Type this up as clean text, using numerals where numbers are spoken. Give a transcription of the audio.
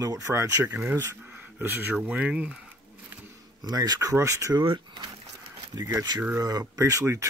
Know what fried chicken is. This is your wing. Nice crust to it. You get your basically